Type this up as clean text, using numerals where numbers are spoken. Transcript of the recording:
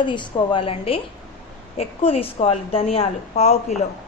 తీసుకోవాలండి, ఎక్కువ తీసుకోవాలి ధనియాలు, పావు కిలో.